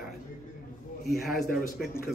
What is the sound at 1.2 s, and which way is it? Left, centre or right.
Speech, centre.